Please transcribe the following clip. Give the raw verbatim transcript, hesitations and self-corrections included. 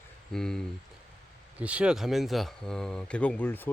음, 쉬어가면서 어, 계곡 물.